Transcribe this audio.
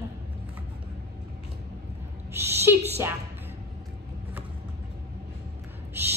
Sheepshack.